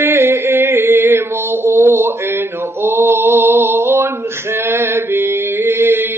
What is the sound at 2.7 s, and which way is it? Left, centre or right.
Mantra, right.